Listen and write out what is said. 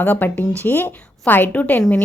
పట్టించి 5 to 10 minutes.